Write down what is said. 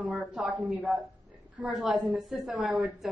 Were talking to me about commercializing the system, I would